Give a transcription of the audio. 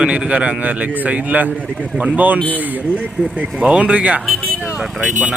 பண்ணியிருக்காரு அங்கே லெக் சைடில். One bounce, பவுண்ட்ரிங்க. ட்ரை பண்ண.